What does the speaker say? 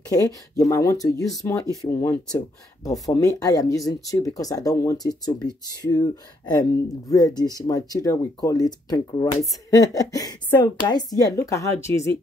Okay, you might want to use more if you want to, but for me, I am using two because I don't want it to be too reddish. My children will call it pink rice. So guys, yeah, look at how juicy.